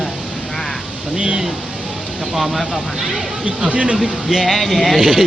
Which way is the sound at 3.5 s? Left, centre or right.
Right.